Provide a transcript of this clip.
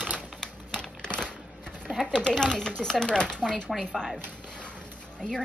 The heck, the date on these is December of 2025. A year.